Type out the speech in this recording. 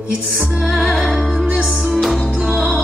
І це не смуток.